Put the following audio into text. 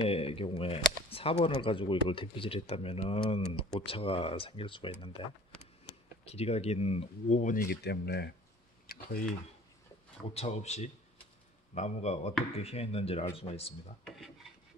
경우에 4번을 가지고 이걸 대피질 했다면은 오차가 생길 수가 있는데, 길이가 긴 5번이기 때문에 거의 오차 없이 나무가 어떻게 휘어 있는지를 알 수가 있습니다.